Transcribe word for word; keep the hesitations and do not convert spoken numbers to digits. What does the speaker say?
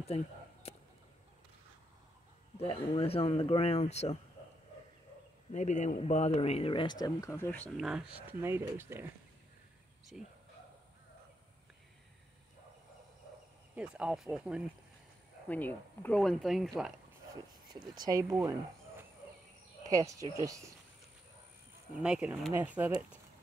That one was on the ground, so maybe they won't bother any of the rest of them because there's some nice tomatoes there. See? It's awful when, when you're growing things like for, for the table and pests are just making a mess of it.